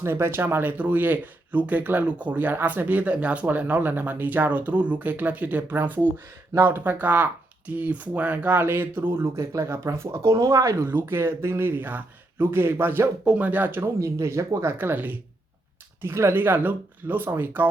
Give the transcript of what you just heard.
Arsenal ဘက်ခြမ်းမှာလည်းသူတို့ရဲ့ local club လို့ခေါ်လို့ရတယ်။ Arsenal ပရိသတ်အများစုကလည်းအနောက်လန်ဒန်မှာနေကြတော့သူတို့ local club ဖြစ်တဲ့ Brentford နောက်တစ်ဖက်ကဒီ Fulham ကလည်းသူတို့ local club က Brentford အကုန်လုံးကအဲ့လို local အသင်းလေးတွေဟာ local ဘာရက်ပုံမှန်ပြကျွန်တော်မြင်တဲ့ရပ်ကွက်က club လေးဒီ club လေးကလှုပ်ဆောင်ရေးကောင်း။